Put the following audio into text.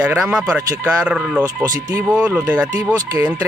Diagrama para checar los positivos, los negativos, que entre.